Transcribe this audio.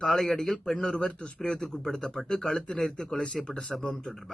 தாளையடியில் பெண்ணொருவர் துஷ்பிரயோகத்திற்குட்படுத்தப்பட்டு கழுத்து நெரித்து கொலை செய்யப்பட்ட சம்பவம் தொடர்பாக.